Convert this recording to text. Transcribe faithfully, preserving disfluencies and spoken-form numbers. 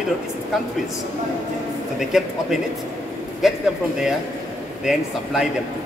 Middle East countries. So they came to open it, get them from there, then supply them to.